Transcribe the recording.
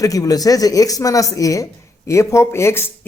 কি বলেছে যে x minus a f of x।